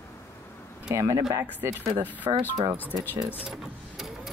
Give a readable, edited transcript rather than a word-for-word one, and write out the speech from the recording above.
Okay, I'm going to backstitch for the first row of stitches.